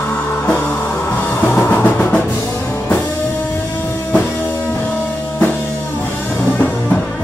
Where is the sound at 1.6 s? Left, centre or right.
Left.